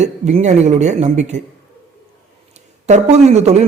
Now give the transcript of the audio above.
விஞ்ஞானிகளுடைய நம்பிக்கை. தற்போது இந்த தொழில்.